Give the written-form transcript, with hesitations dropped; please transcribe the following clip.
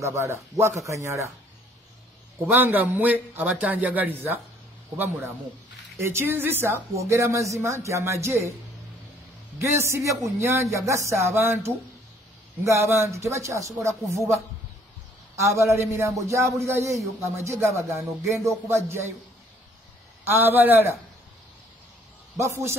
Bala gwakakanyala, kubanga mmwe abatanjagaliza kuba mulamu. Ekinzisa kwogera mazima nti amagye geesibye ku nnyanja gassa abantu ng'abantu tebakyasobola kuvuba. Abalala emirambo gyabulirayo eyo ng'amagye gabagaana okugenda okubaggyayo. Abalala bafuuse.